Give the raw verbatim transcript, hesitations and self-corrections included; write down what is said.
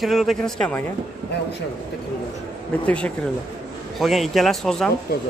Крыло da краска mi, aka? Ha, o'sha bitta крыло o'sha. Bitta o'sha крыло. Qolgan ikkalasi tozami? Top toza.